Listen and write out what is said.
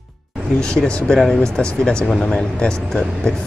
Riuscire a superare questa sfida secondo me è il test perfetto.